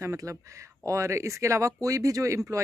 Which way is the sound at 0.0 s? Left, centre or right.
Right.